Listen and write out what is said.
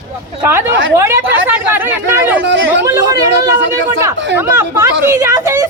కాదు, బోడే ప్రసాద్ గారు ఎన్నాళ్ళు మమ్మల్ని కూడా ఇళ్లలో వదిలేకుండా అమ్మ పార్టీ.